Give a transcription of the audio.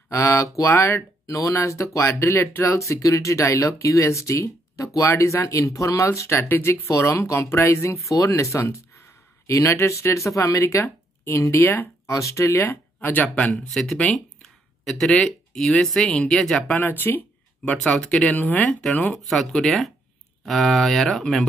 Quad, known as the Quadrilateral Security Dialogue, QSD. The Quad is an informal strategic forum comprising four nations: United States of America, India, Australia ଆଉ Japan. ସେଥିପାଇଁ ଏଥିରେ USA, India, Japan ଅଛି, but south Korea ନୁହେଁ। ତେଣୁ south Korea ୟାର member.